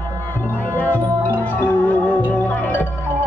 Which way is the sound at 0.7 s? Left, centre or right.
Left.